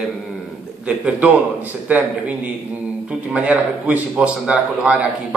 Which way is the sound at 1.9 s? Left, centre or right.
Right.